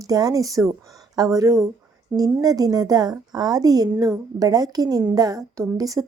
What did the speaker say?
ಧ್ಯಾನಿಸು. ಅವರು ನಿನ್ನ ದಿನದ ಹಾದಿಯನ್ನು ಬೆಳಕಿನಿಂದ ತುಂಬಿಸುತ್ತಾರೆ.